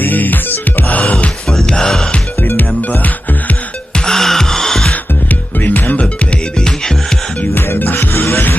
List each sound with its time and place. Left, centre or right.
0.0 s music: left
1.5 s music: centre
4.0 s music: centre
5.6 s music: left
7.5 s music: left